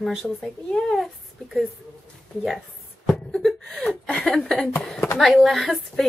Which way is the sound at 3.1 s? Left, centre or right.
Centre.